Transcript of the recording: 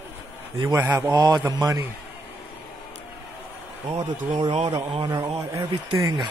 You will have all the money, all the glory, all the honor, all everything.